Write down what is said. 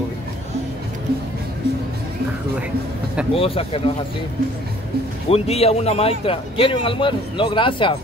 Cosa que no es así. Un día una maestra, ¿quiere un almuerzo? No, gracias.